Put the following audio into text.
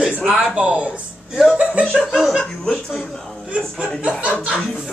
His eyeballs. Yep. You looked me in the eyes and you fucked me from the